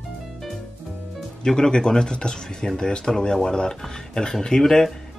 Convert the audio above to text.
Yo creo que con esto está suficiente, esto lo voy a guardar. El jengibre.